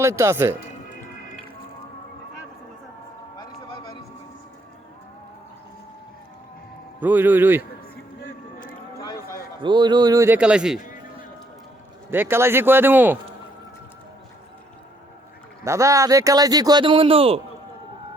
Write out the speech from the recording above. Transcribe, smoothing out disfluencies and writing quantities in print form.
তো আছে। রুই রুই রুই রুই রুই রুই, দেখ কালাইছি, দেখ কালাইছি, কয়ে দিমু দাদা, দেখ কালাইছি, কয়ে দিমু কিন্তু।